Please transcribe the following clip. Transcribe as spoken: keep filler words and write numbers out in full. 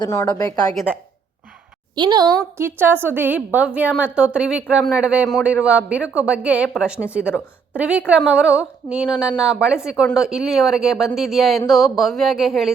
ನೋಡಬೇಕಾಗಿದೆ. ಇನ್ನು ಕಿಚ್ಚ ಸುದೀಪ್ ಭವ್ಯ ಮತ್ತು ತ್ರಿವಿಕ್ರಮ್ ನಡುವೆ ಮೂಡಿರುವ ಬಿರುಕು ಬಗ್ಗೆ ಪ್ರಶ್ನಿಸಿದರು. ತ್ರಿವಿಕ್ರಮ್ ಅವರು, ನೀನು ನನ್ನ ಬಳಸಿಕೊಂಡು ಇಲ್ಲಿಯವರೆಗೆ ಬಂದಿದೀಯಾ ಎಂದು ಭವ್ಯಗೆ ಹೇಳಿದರು.